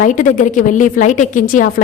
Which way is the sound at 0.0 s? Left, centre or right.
Left.